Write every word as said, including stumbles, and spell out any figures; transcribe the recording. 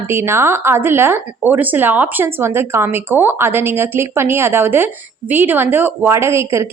அப்படின்னா அதில் ஒரு சில ஆப்ஷன்ஸ் வந்து காமிக்கும். அதை நீங்கள் கிளிக் பண்ணி, அதாவது வீடு வந்து வாடகைக்கு இருக்கு.